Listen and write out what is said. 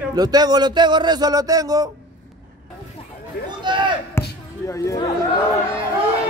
Lo tengo, Rezo, lo tengo. Sí, ayer.